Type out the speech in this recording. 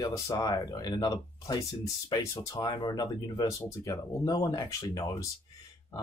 The other side, or in another place in space or time, or another universe altogether? Well, no one actually knows.